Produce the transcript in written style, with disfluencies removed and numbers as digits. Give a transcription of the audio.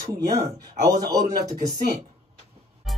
Too young. I wasn't old enough to consent.